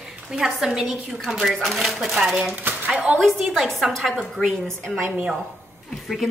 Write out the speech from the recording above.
We have some mini cucumbers. I'm gonna put that in. I always need like some type of greens in my meal. I freaking